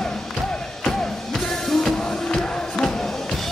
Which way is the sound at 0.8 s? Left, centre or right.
Centre.